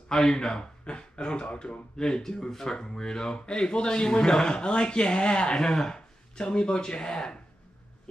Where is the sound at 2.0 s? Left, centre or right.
Centre.